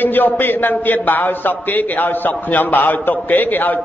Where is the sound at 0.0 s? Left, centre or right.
Left.